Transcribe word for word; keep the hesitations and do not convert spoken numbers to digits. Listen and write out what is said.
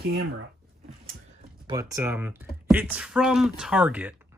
Camera. But um, it's from Target.